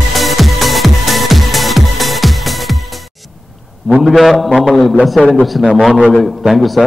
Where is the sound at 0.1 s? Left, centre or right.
Centre.